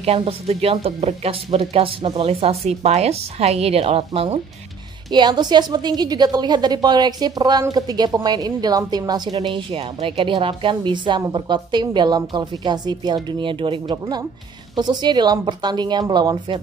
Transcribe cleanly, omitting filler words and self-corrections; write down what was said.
Persetujuan untuk berkas-berkas naturalisasi Paes, Haye, dan Oratmangoen. Ya, antusiasme tinggi juga terlihat dari proyeksi peran ketiga pemain ini dalam timnas Indonesia. Mereka diharapkan bisa memperkuat tim dalam kualifikasi Piala Dunia 2026, khususnya dalam pertandingan melawan Vietnam.